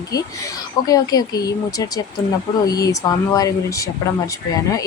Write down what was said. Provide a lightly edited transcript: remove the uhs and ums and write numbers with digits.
Okay okay okay ఈ ముచ్చట చెప్తున్నప్పుడు ఈ స్వామివారి గురించి చెప్పడం మర్చిపోయాను.